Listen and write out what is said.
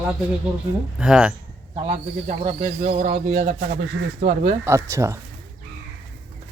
Colour দেখে গরু কিনি। হ্যাঁ। কালার দেখে যে আমরা বেচবে, ওরাও 2000 টাকা বেশি বেচতে পারবে। আচ্ছা।